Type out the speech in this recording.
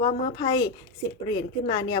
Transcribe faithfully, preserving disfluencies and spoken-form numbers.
ว่าเมื่อไพ่สิบเหรียญขึ้นมาเนี่ย